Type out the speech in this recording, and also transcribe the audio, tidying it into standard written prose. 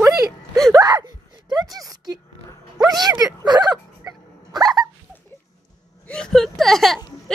What are you? Ah! That just. What do you do? What the heck?